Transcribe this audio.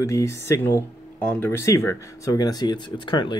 The signal on the receiver. So we're going to see it's currently.